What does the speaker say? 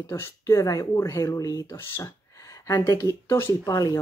Työväen Urheiluliitossa. Hän teki tosi paljon.